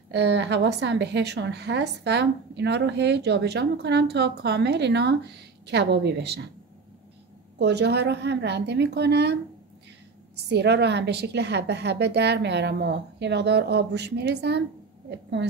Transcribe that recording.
حواسم بهشون هست و اینا رو هی جابجا می‌کنم تا کامل اینا کبابی بشن. گوجه ها رو هم رنده می‌کنم، سیرا رو هم به شکل حبه حبه در میارم و یه مقدار آب روش می‌ریزم.